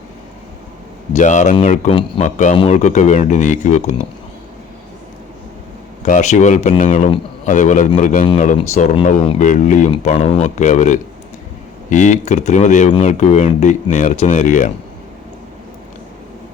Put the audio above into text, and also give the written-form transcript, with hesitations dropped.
ജാറങ്ങൾക്കും മക്കാമുകൾക്കൊക്കെ വേണ്ടി നീക്കിവെക്കുന്നു. കാർഷികോൽപ്പന്നങ്ങളും അതേപോലെ മൃഗങ്ങളും സ്വർണവും വെള്ളിയും പണവുമൊക്കെ അവർ ഈ കൃത്രിമ ദൈവങ്ങൾക്ക് വേണ്ടി നേർച്ച നേരുകയാണ്.